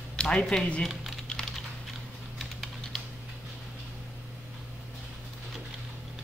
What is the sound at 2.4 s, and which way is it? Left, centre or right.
Typing, centre.